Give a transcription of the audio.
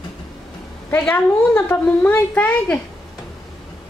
Pega a Luna pra mamãe, pega.